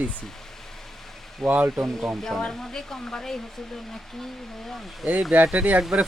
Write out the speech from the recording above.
DC Walton company. এই battery একবারে।